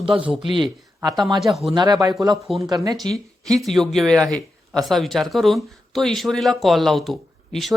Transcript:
सुद्धा झोपलीये. आता माझ्या होणाऱ्या बायकोला फोन करण्याची हीच योग्य वेळ आहे, असा विचार करून तो ईश्वरीला कॉल लावतो. ईश्वरी.